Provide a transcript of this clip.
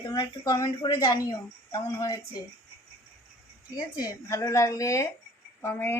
তোমরা একটু কমেন্ট করে জানিও কেমন হয়েছে, ঠিক আছে? ভালো লাগলে কমেন্ট।